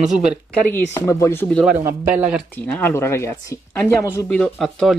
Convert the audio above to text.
Sono super carichissimo e voglio subito trovare una bella cartina. Allora ragazzi, andiamo subito a togliere.